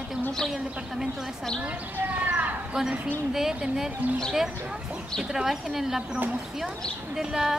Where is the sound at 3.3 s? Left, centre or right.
Centre.